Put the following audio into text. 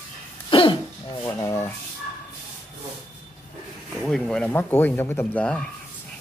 Gọi là cấu hình, gọi là mắc cấu hình trong cái tầm giá.